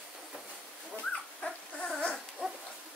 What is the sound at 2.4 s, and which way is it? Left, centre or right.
Dog, centre.